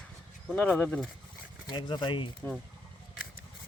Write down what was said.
15,000 দিলাম। এক জাতাই। হুম।